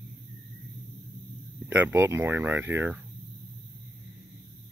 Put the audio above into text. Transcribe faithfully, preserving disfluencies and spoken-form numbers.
Got a boat mooring right here.